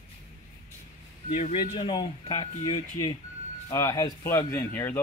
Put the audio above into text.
The original Takeuchi has plugs in here.